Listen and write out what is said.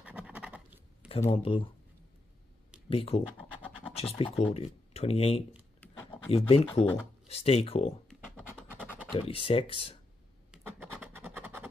Come on, blue. Be cool. Just be cool, dude. 28. You've been cool. Stay cool. 36.